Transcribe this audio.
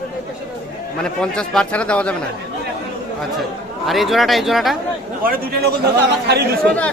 মানে 50 পার ছাড়া দেওয়া যাবে না। আচ্ছা, আর এই জোড়াটা? পরে দুটো লোক আবার ছাড়িয়ে দিছে।